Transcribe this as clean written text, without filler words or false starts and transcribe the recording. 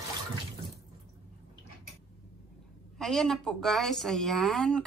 Ayan na po guys, ayan.